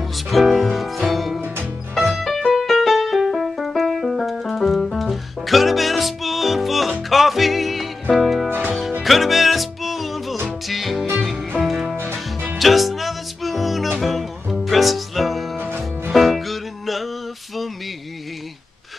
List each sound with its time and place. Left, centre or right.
0.3 s music: centre
2.5 s music: centre
12.0 s music: right
12.5 s music: centre
15.5 s music: right
16.1 s music: centre